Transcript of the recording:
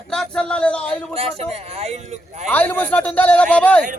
Attraction లా లేదా? Oil పోసినట్టు, oil పోసినట్టు ఉందా లేదా బాబాయ్?